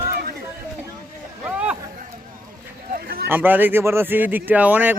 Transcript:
আমরা দেখতে পারতেছি এই দিকটা অনেক।